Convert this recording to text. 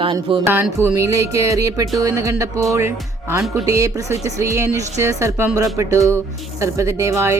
താൻ ഭൂമിയിലേക്ക് എറിയപ്പെട്ടു എന്ന് കണ്ടപ്പോൾ ആൺകുട്ടിയെ പ്രസവിച്ച സ്ത്രീയെ അന്വേഷിച്ച് സർപ്പം പുറപ്പെട്ടു. സർപ്പത്തിന്റെ വായിൽ